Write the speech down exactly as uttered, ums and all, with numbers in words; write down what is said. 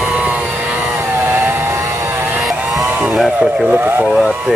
And that's what you're looking for right there.